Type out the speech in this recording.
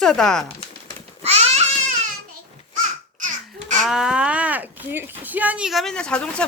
차다. 아, 희안이가 맨날 자동차.